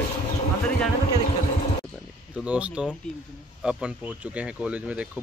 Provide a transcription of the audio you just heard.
अंदर ही जाने तो क्या दिक्कत है। पता नहीं। तो दोस्तों अपन पहुंच चुके हैं कॉलेज में। देखो।